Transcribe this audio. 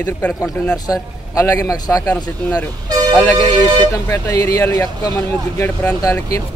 5 రూపాయలు కొంటున్నారు సార్. అలాగే మాకు సహకారం ఇస్తున్నారు. అలాగే ఈ సీతంపేట ఏరియాలో ఎక్కువ మనము గిరిజన ప్రాంతాలకి.